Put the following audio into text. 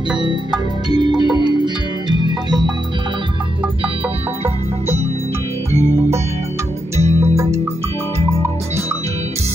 (no speech)